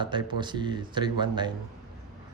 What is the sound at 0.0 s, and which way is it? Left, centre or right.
Speech, centre.